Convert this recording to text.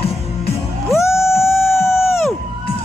Woo!